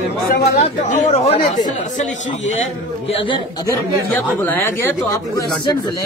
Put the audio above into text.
सवाल तो और होने दे। असल इशू ये है कि अगर मीडिया को बुलाया गया तो आप क्वेश्चन लें।